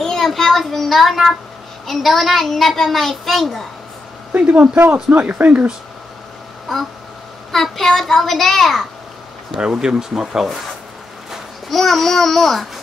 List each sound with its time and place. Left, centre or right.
0.0 s a child's voice: centre
4.3 s speech: right
6.7 s a child's voice: centre
9.5 s speech: centre
11.7 s a child's voice: centre